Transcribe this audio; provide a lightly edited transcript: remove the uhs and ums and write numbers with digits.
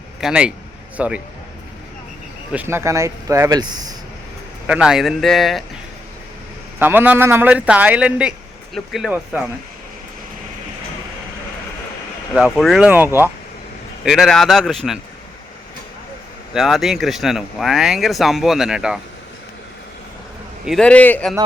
Kanai, sorry, Krishna Kanai travels. കണ്ടാ ഇതിന്റെ സംഭവം എന്ന് പറഞ്ഞാൽ നമ്മളൊരു തായ്ലൻഡ് ലുക്കിലെ ബസ്സാണ്. അതാ ഫുള്ള് നോക്കുക. ഇവിടെ രാധാകൃഷ്ണൻ, രാധയും കൃഷ്ണനും ഭയങ്കര സംഭവം തന്നെ കേട്ടോ. ഇതൊരു എന്താ.